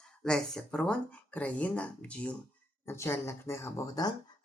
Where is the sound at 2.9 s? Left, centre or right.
Left.